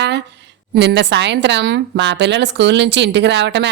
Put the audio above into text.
నిన్న సాయంత్రం మా పిల్లలు స్కూల్ నుంచి ఇంటికి రావటమే.